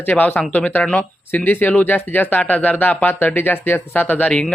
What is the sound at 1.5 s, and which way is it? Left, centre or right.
Speech, left.